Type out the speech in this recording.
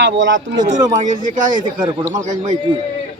बोला तुम्ही. तुला मागेल जे काय आहे ते खरं खोटं मला काही माहिती नाही.